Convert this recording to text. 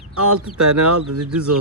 6 tane al dedi, düz.